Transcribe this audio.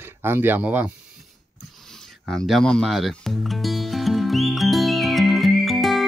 Andiamo, va. Andiamo a mare.